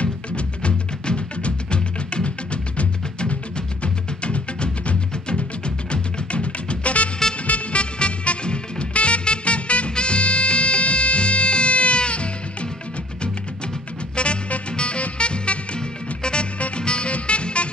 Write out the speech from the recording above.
(no speech)